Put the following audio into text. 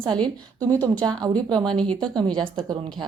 चालेल, तुम्ही तुमच्या आवडीप्रमाणे इथं कमी जास्त करून घ्या.